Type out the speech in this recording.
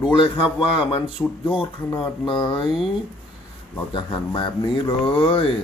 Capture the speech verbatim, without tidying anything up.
ดูเลยครับว่ามันสุดยอดขนาดไหน เราจะหั่นแบบนี้เลย